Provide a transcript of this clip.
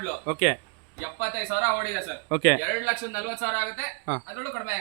75,000 ಓಡಿದೆ ಸರ್. 2,40,000 ಆಗುತ್ತೆ. ಅದ್ರಲ್ಲೂ ಕಡಿಮೆ.